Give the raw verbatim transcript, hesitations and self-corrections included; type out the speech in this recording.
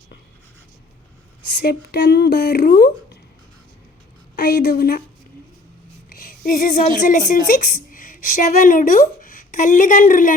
September ఐదవన. This is also lesson six. శ్రవణుడు తల్లిదండ్రులను.